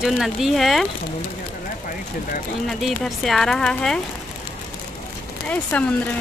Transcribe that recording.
जो नदी है, ये नदी इधर से आ रहा है। समुद्र में।